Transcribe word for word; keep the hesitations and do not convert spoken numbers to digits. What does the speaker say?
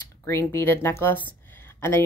green beaded necklace. And then